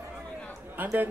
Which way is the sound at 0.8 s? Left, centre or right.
Right.